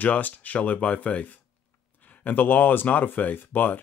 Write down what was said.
Just shall live by faith. And the law is not of faith, but